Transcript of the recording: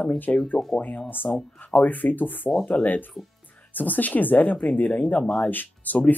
Aí o que ocorre em relação ao efeito fotoelétrico. Se vocês quiserem aprender ainda mais sobre